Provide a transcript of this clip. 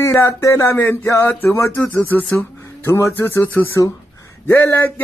That tenement, yo, too much, too, too, too, too, too much, too, too, too, too. Yeah, like.